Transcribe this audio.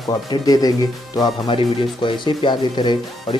Update दे देंगे। तो आप हमारी वीडियोस को ऐसे ही प्यार देते रहे और।